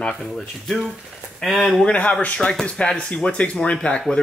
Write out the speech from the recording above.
Not gonna let you do. And we're gonna have her strike this pad to see what takes more impact, whether